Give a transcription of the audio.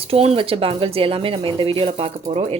Stone வச்ச bangles எல்லாமே நம்ம இந்த வீடியோவில் பார்க்க போகிறோம்.